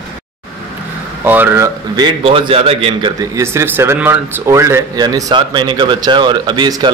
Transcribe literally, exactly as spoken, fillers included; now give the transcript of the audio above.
और वेट बहुत ज़्यादा गेन करती है। ये सिर्फ seven months old है, यानी सात महीने का बच्चा है और अभी इसका।